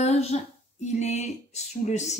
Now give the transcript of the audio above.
Il est sous le